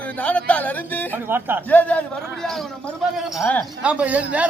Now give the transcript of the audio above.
நாணத்தால் அறிந்து அப்படி பார்த்தார். ஏதாவது வரும்படியாக மருமகன் நம்ம நேரம்.